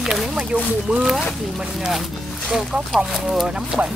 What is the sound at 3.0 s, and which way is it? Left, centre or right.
Speech, centre.